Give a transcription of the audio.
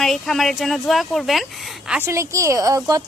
এই খামারের জন্য দোয়া করবেন। আসলে কি গত